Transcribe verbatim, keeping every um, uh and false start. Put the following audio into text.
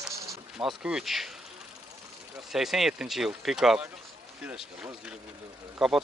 Moskvich sakson yettinchi yil, pikap. Kapot.